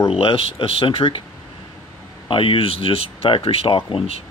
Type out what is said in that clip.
Or less eccentric. I use just factory stock ones.